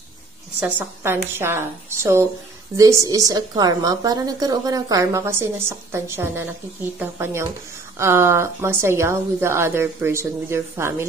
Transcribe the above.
Sasaktan siya. So, this is a karma. Parang nagkaroon ka ng karma kasi nasaktan siya na nakikita kanyang masaya with the other person, with your family.